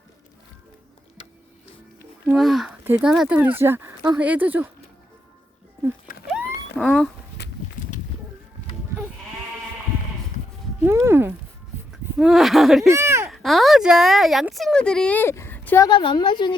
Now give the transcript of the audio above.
와, 대단하다 우리 주아. 얘도 줘. 응. 어. 와, 우리, 아, 주아야, 양 친구들이 주아가 맘마 주니까.